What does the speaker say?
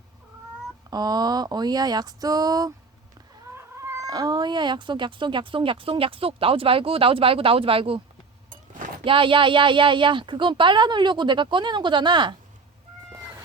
어이야, 약속. 어이야, 약속, 약속, 약속, 약속, 약속. 나오지 말고, 나오지 말고, 나오지 말고. 야, 야, 야, 야, 야. 그건 빨아놓으려고 내가 꺼내놓은 거잖아.